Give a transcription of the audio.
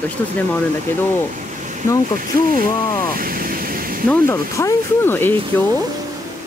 一つでもあるんだけど、なんか今日はなんだろう、台風の影響。